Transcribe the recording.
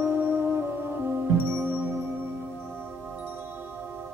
(no speech)